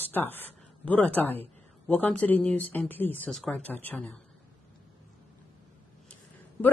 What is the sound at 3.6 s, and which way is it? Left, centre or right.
Speech, left.